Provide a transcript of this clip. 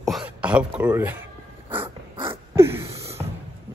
I have corona.